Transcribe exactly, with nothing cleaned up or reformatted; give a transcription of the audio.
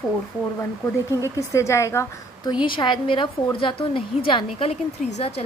Four four one को देखेंगे किससे जाएगा, तो ये शायद मेरा फोर जा तो नहीं जाने का, लेकिन थ्री जा चला।